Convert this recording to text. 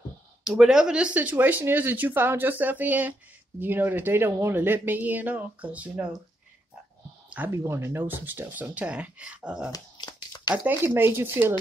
Whatever this situation is that you found yourself in, you know, that they don't want to let me in on, because, you know, I be wanting to know some stuff sometimes. I think it made you feel a